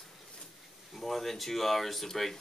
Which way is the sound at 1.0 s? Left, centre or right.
Centre.